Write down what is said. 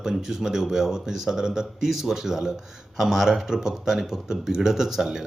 25मध्ये उभे आहोत, म्हणजे साधारणतः 30 वर्ष झालं हा महाराष्ट्र फक्त आणि फक्त बिघडतच चाललेला.